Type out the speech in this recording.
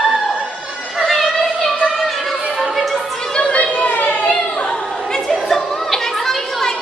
So good to see you again. It's been so long. I saw you like